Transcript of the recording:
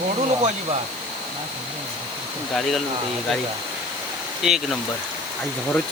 सोडू नको अजिबात. गाडी घालून होते गाडी एक नंबर.